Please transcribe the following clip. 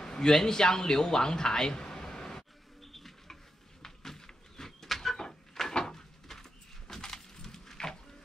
原乡流亡台。